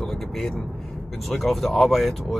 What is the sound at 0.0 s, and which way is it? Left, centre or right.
Vehicle, centre.